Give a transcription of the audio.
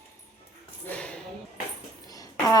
আর।